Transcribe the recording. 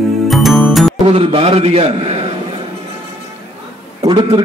சகோதரர் பாரதியார் கொடுத்திருக்க.